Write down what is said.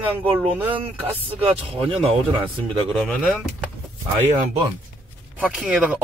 한 걸로는 가스가 전혀 나오진 않습니다. 그러면은 아예 한번 파킹에다가.